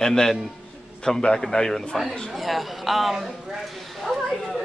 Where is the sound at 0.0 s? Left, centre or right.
Centre.